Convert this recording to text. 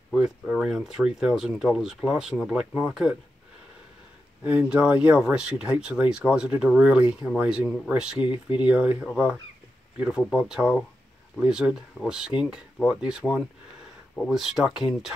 Worth around $3,000 plus on the black market. And yeah, I've rescued heaps of these guys. I did a really amazing rescue video of a beautiful bobtail lizard or skink like this one, what was stuck in